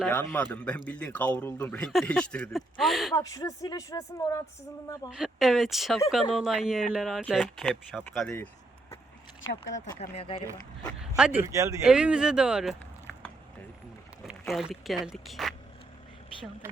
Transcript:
Yanmadım ben, bildiğin kavruldum, renk değiştirdim. Harbi bak, şurasıyla şurasının orantısızlığına bak. Evet, şapkalı olan yerler arkadaşlar. Kep kep, şapka değil. Şapka da takamıyor gariban. Hadi Geldi geldi. evimize doğru. Geldik mi? Geldik geldik. Bir anda.